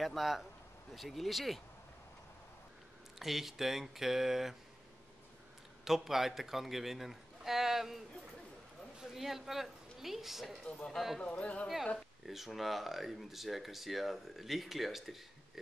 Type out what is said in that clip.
Hérna, Siggi Lýsi? Ich denke, Topreiter kann gewinnen. Ég held bara Lýsi. Já. Ég myndi segja kannski að líklegastir.